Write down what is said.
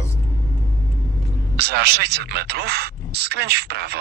Za 600 metrów skręć w prawo.